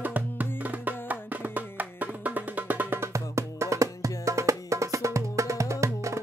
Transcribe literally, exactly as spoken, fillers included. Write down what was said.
لذاكره فهو الجالس له.